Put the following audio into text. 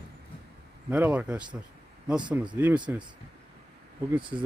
Merhaba arkadaşlar. Nasılsınız? İyi misiniz? Bugün sizlere